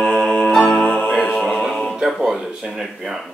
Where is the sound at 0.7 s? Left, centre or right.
Left.